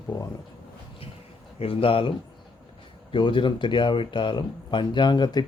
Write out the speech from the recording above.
போவாங்க. இருந்தாலும் ஜோதிடம் தெரியாவிட்டாலும் பஞ்சாங்கத்தை.